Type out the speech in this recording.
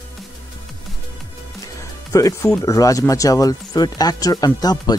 Favorite food Rajma Chawal. Favorite actor Amitabh.